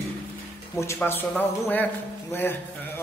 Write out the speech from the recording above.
motivacional, não é, cara, não é.